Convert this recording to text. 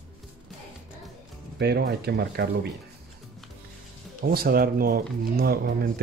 Pero hay que marcarlo bien. Vamos a dar nuevamente.